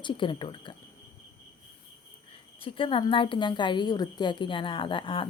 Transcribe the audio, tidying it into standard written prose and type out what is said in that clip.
Chicken ഇട്ട് കൊടുക്കുക. Chicken നന്നായിട്ട് ഞാൻ കഴുകി വൃത്തിയാക്കി ഞാൻ.